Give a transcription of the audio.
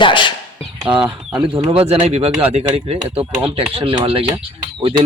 দাস। আমি ধন্যবাদ জানাই বিভাগীয় আধিকারিকরে এত প্রম্পট অ্যাকশন নেওয়ার লাগিয়া। ওই দিন।